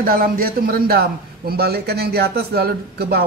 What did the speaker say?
Dalam dia itu merendam, membalikkan yang di atas lalu ke bawah.